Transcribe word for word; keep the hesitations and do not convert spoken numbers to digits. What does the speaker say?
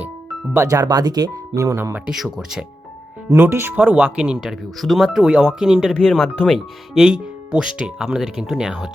বা যার বাদিকে মেমো নাম্বারটি শো করছে। Notice for walk in interview, শুধুমাত্র ওই ওয়াক ইন ইন্টারভিউয়ের মাধ্যমেই এই পোস্টে আপনাদের কিন্তু নেওয়া হচ্ছে।